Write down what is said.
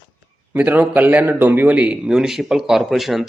मित्रांनो, Kalyan Dombivli municipal corporation.